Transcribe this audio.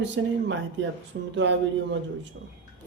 વિશેની માહિતી આપીશું મિત્રો, આ વિડીયોમાં જોઈશું.